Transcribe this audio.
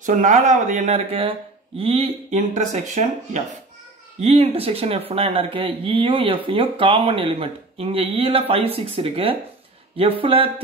So நாலாவது என்ன இருக்கு? E intersection F. E intersection எஃப்னா என்ன இருக்கு? இயும் எஃப்யும் காமன் எலிமெண்ட். இங்கே இயில் 5 6 இருக்கு, எஃப்ல.